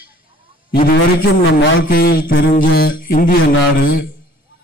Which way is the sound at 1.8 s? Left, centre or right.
Left.